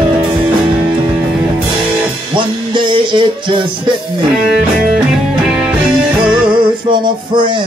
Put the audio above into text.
One day it just hit me. Words from a friend.